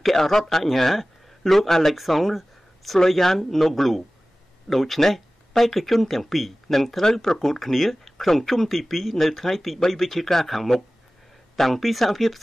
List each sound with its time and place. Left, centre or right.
0.0 s speech: centre
7.0 s speech: centre